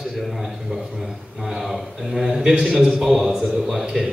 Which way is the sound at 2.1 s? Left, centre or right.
Centre.